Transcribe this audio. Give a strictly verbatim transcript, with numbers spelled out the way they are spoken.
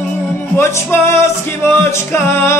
Ոչ ոսկի, ոչ քար։